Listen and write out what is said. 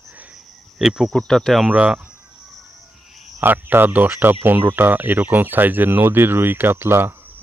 এই পুকুরটাতে আমরা 8টা, 10টা, 15টা এরকম সাইজের নদীর রুই কাতলা।